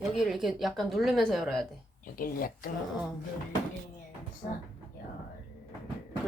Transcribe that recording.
여기를 이렇게 약간 누르면서 열어야 돼. 여기를 약간 어. 눌리면서 열.